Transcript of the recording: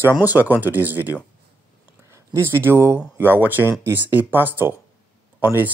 You are most welcome to this video. This video you are watching is a pastor on a